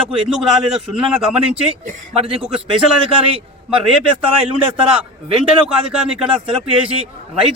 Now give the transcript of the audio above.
ఎందుకు రాలేదో క్షుణ్ణంగా గమనించి మరి దీనికి ఒక స్పెషల్ అధికారి మరి రేపేస్తారా ఎల్లుండేస్తారా వెంటనే ఒక అధికారిని ఇక్కడ సెలెక్ట్ చేసి రైతు.